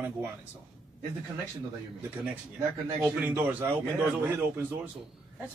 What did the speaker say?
To go on it. So It's the connection though that you make. The connection, yeah. That connection. Opening doors. I open doors over here, it opens doors. So. That's